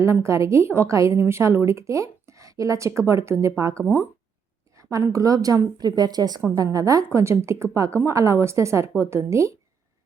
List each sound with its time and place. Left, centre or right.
0.0 s a woman's voice: right
4.8 s a woman's voice: right